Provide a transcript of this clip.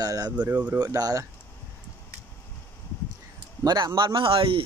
ដល់ព្រោះដល់មើលដាក់បាត់មើលឲ្យ។